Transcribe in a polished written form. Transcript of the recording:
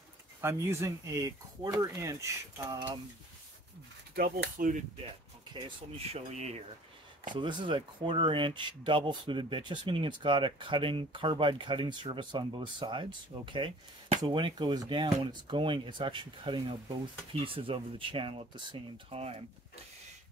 I'm using a 1/4 inch double fluted bit. Okay, so let me show you here. So this is a 1/4 inch double fluted bit, just meaning it's got a carbide cutting surface on both sides, okay? So when it goes down, when it's going, it's actually cutting out both pieces of the channel at the same time.